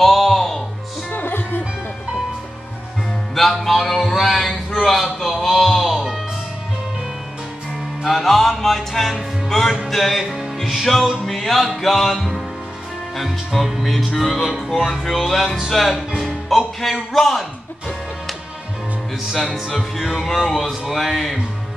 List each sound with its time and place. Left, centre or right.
0.0 s music: centre
1.1 s music: left
3.3 s music: centre
8.0 s music: centre
10.2 s music: centre
19.2 s music: centre